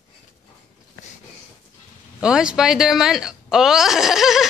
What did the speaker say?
Oh, Spider-Man. Oh!